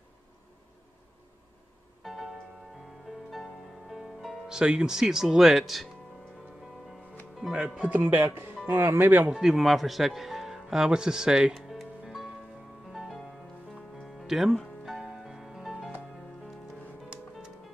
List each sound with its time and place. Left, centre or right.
2.0 s music: centre
4.5 s speech: centre
7.5 s speech: centre
8.0 s speech: right
9.4 s speech: centre
12.8 s music: centre